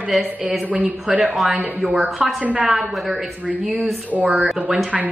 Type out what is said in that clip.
This is when you put it on your cotton pad, whether it's reused or the one-time